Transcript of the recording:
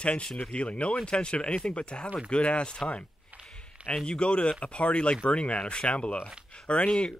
Intention of healing, no intention of anything but to have a good ass time. And you go to a party like Burning Man or Shambhala or any